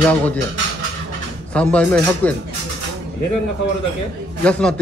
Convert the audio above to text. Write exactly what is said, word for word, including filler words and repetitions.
ひゃくごじゅうえん。さんばいめひゃくえん。値段が変わるだけ？安なって。